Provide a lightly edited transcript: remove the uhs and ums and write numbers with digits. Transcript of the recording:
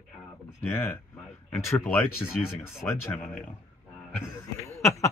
Yeah. And Triple H is using a sledgehammer now.